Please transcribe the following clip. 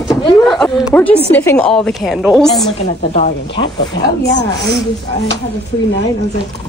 We're just sniffing all the candles. And looking at the dog and cat foot pads. Oh yeah, I have a free night. I was like,